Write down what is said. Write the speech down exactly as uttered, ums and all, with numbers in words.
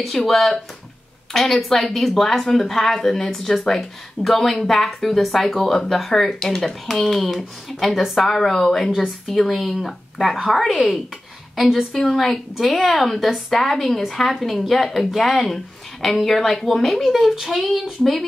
You up. And it's like these blasts from the past, and it's just like going back through the cycle of the hurt and the pain and the sorrow and just feeling that heartache and just feeling like, damn, the stabbing is happening yet again. And you're like, well, maybe they've changed. Maybe